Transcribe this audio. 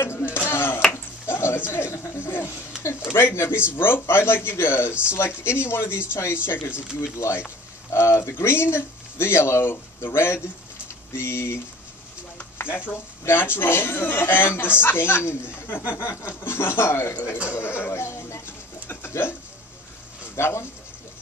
Oh, that's good. Yeah. Braden, a piece of rope. I'd like you to select any one of these Chinese checkers that you would like. The green, the yellow, the red, the natural, and the stained. Which one would you like? Yeah? That one?